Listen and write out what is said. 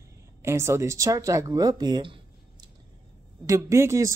And so this church I grew up in, the biggest